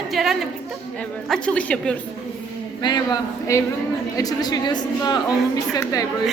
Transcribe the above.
Ceren'le birlikte açılış yapıyoruz. Merhaba. Ebru'nun açılış videosunda olmamı istedi de Ebru.